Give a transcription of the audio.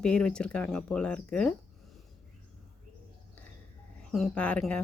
பேர் வச்சுருக்காங்க போல இருக்குது. பாருங்கள்.